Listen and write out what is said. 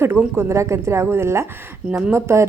ಕಟ್ಕೊಂಡು ಕುಂದ್ರಾಕಂತ್ರಿ ಆಗೋದಿಲ್ಲ. ನಮ್ಮ.